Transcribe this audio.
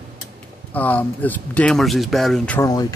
It's damage these batteries internally.